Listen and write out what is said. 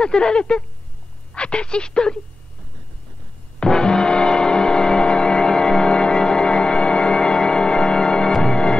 せられて、私一人。